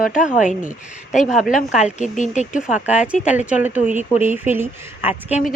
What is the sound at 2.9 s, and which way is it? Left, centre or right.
A woman's voice, centre.